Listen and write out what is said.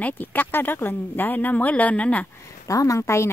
Nãy chị cắt á, rất là đấy, nó mới lên nữa nè. Đó, măng tây nè.